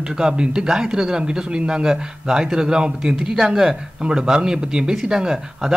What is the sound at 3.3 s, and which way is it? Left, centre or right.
Speech, centre.